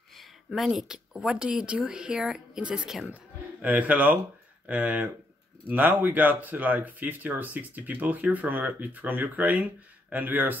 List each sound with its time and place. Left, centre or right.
0.7 s speech: centre
3.6 s speech: right